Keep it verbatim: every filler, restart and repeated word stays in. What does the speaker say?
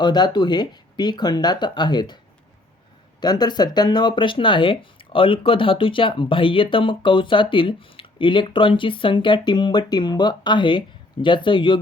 अधातू हे पी खंडात आहेत. त्यानंतर सत्त्याण्णवा प्रश्न आहे, अल्क धातूच्या बाह्यतम कवचातील इलेक्ट्रॉनची संख्या टिंबटिंब आहे, ज्याचं योग्य.